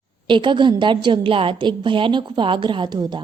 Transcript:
एका घनदाट जंगलात एक भयानक वाघ राहत होता.